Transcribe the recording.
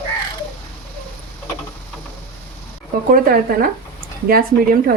पकोडे तळताना gas medium ठेवायचा.